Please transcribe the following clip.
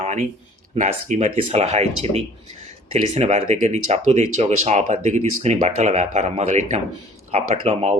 అని నా శ్రీమతి సలహా ఇచ్చింది. తెలిసిన వారి దగ్గర నుంచి అప్పు తెచ్చి ఒక షాప్ అద్దెకు తీసుకుని బట్టల వ్యాపారం మొదలెట్టాం. అప్పట్లో మా